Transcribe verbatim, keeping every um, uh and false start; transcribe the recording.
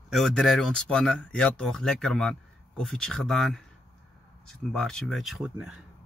Yo, الدراري ontspannen. Ja toch, lekker man. Koffietje gedaan. Zit een baardje een beetje goed, nee.